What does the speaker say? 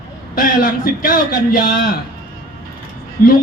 แต่หลัง 19 กันยา ลุง